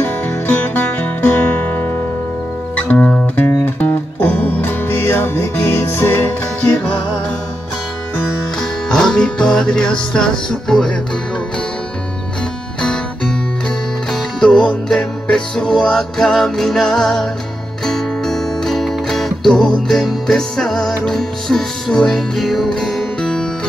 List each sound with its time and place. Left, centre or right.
0.0 s music: left
2.7 s music: centre
8.8 s music: centre
12.8 s music: centre
14.4 s music: centre